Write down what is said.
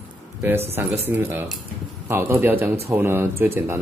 对，13个幸运儿。好，到底要怎样抽呢？最简单。